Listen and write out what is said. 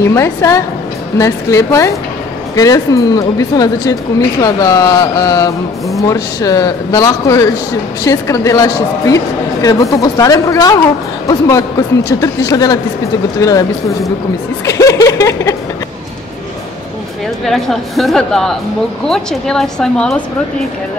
Zanimaj se, ne sklepaj, ker jaz sem v bistvu na začetku mislila, da moraš, da lahko šestkrat delaš izpit, ker je bilo to po starem programu, pol sem pa, ko sem četrtič šla delat izpit, ugotovila, da je v bistvu že bil komisijski. Uf, jaz bi rekla prvo, da mogoče delaj vsaj malo sproti, ker.